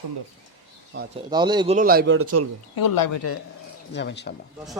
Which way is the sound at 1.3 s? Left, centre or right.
Centre.